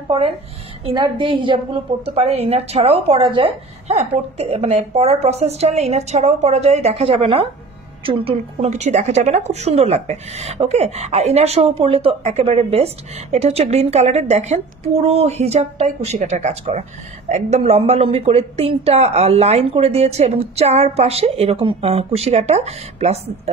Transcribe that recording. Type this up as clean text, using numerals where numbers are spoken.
পরেন, ইনার দিয়ে হিজাবগুলো পরতে পারেন, ইনার ছাড়াও পরা যায়। হ্যাঁ, পরতে মানে পরার প্রসেস চাইলে ইনার ছাড়াও পরা যায়, দেখা যাবে না, চুল টুল কোনো কিছু দেখা যাবে না, খুব সুন্দর লাগবে। ওকে, আর ইনার সহ পরলে তো একেবারে বেস্ট। এটা হচ্ছে গ্রিন কালারের, দেখেন পুরো হিজাবটাই কুশিকাটার কাজ করা, একদম লম্বা লম্বি করে তিনটা লাইন করে দিয়েছে এবং চারপাশে এরকম কুশিকাটা প্লাস।